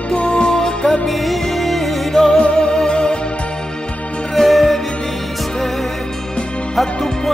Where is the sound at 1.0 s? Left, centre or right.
Centre.